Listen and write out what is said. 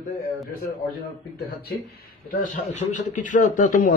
ড্রেসের original pick দেখাচ্ছি। এটা ছবির সাথে কিছুটা তারতম্য।